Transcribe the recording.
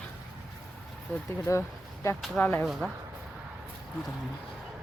तर तिकडं ट्रॅक्टर आला आहे बघा.